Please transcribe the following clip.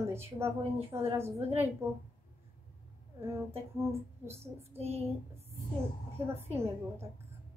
Być. Chyba powinniśmy od razu wygrać, bo tak po prostu chyba w filmie było tak.